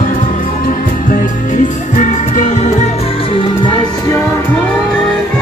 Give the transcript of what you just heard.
Make it simple to match your heart.